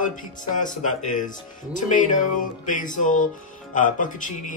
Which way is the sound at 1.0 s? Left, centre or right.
Left.